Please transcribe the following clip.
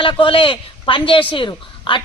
కోలే పనిచేసిరు.